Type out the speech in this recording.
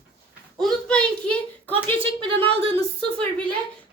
Unutmayın ki kopya çekmeden aldığınız sıfır bile.